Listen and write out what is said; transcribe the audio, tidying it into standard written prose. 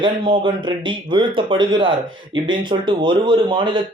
ஜெகன்மோகன் ரெட்டி வீழ்த்தப்படுகிறார் இப்படின்னு சொல்லிட்டு ஒரு ஒரு மாநில.